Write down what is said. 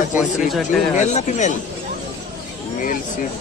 45,000 টাকা। মেল না female? Male.